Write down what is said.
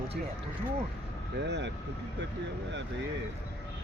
এত জোর। হ্যাঁ, খুঁটি কাটি যাবে আর এ।